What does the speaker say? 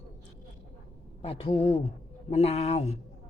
ปลาทู มะนาว